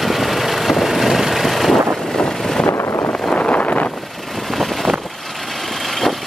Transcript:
(no speech)